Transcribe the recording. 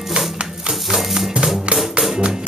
(no speech)